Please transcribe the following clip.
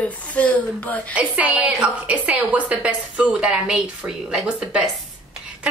Food, but it's saying, okay, it's saying what's the best food that I made for you? Like, what's the best?